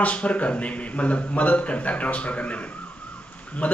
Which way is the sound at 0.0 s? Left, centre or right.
Left.